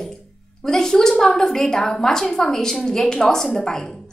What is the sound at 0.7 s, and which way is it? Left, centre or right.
A woman's voice, centre.